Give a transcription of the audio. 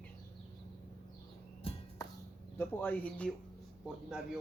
Ito po ay hindi ordinaryo.